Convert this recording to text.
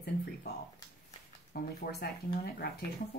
It's in free fall. Only force acting on it, gravitational force.